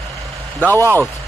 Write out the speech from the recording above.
Dá o alto.